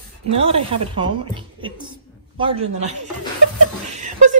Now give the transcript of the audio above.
Now that I have it home, it's larger than I was.